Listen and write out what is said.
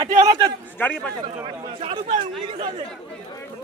गाड़ी के पास।